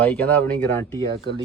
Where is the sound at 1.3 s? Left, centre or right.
Right.